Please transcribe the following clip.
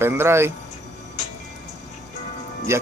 Pendrive. Y